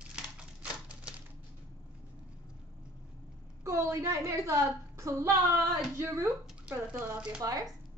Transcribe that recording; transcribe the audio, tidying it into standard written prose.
Goalie Nightmares of Claude Giroux for the Philadelphia Flyers.